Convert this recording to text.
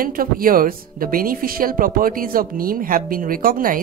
Of years, the beneficial properties of neem have been recognized.